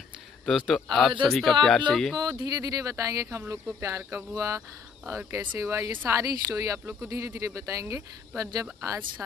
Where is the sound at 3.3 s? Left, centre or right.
Right.